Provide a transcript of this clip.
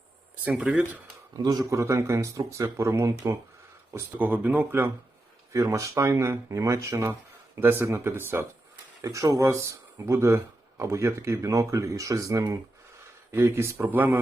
Всім привіт! Дуже коротенька інструкція по ремонту ось такого бінокля. Фірма Штайне, Німеччина, 10 на 50. Якщо у вас буде або є такий бінокль і щось з ним є якісь проблеми,